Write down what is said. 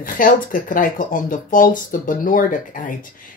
Geld gekregen om de valse benodigdheid.